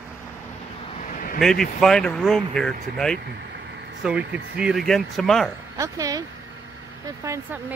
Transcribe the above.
Maybe find a room here tonight so we can see it again tomorrow. Okay. Let's find something.